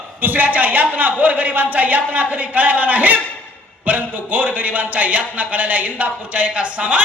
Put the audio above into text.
दुसऱ्याच्या यातना, गोरगरिबांच्या यातना कधी कळायला नाही, परंतु गोरगरिबांच्या यातना कळायला इंदापूरच्या एका सामान्य.